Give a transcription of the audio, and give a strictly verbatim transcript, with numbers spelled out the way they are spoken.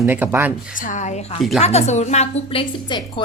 ได้กลับบ้าน ใช่ค่ะ อีกหลัง ถ้าเกิดสมมติมากรุ๊ปเล็ก สิบเจ็ด คน